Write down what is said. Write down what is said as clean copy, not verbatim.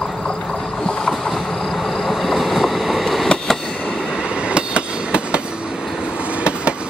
(no speech)